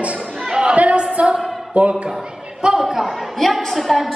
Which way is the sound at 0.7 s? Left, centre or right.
Right.